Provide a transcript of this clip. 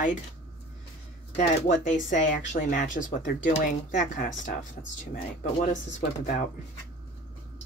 That what they say actually matches what they're doing, that kind of stuff. That's too many. But what is this whip about?